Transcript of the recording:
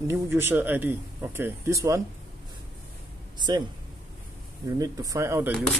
New user ID. Okay, this one same. You need to find out the user.